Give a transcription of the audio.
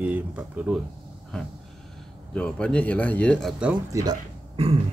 42. Jawapannya ialah ya atau tidak.